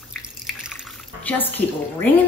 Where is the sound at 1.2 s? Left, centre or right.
Centre.